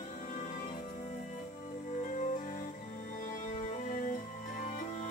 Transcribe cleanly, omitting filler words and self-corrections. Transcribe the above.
(no speech)